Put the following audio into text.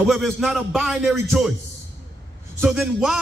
However, it's not a binary choice. So then why